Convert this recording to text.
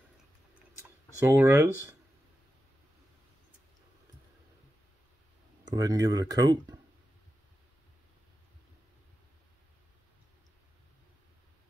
Solarez. Go ahead and give it a coat.